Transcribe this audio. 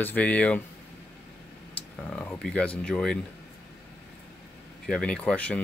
This video. I hope you guys enjoyed. If you have any questions,